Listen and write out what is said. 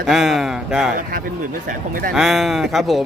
ได้ ราคาเป็นหมื่นเป็นแสนคงไม่ได้ ครับผม